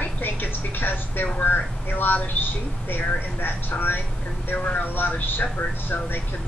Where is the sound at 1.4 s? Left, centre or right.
Left.